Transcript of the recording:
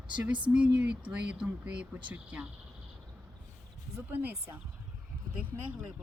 Чи висміюють твої думки і почуття? Зупинися, вдихни глибоко.